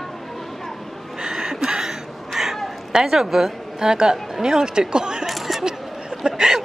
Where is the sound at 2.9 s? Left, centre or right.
Centre.